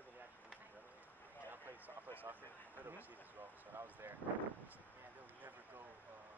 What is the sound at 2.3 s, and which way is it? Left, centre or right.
Speech, right.